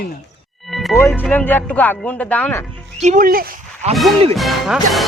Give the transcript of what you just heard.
বলছিলাম যে একটু আগুনটা দাও না। কি বললে? আগুন নেবে? হ্যাঁ।